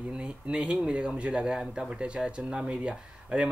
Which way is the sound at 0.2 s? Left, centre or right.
Centre.